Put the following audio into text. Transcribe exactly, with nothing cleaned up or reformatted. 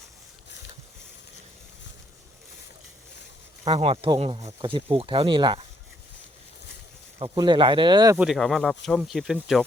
มาหอดธงนะครับก็สิปลูกแถวนี้ล่ะ ขอบคุณหลาย ๆ เด้อผู้ที่เขามารับชมคลิปจนจบ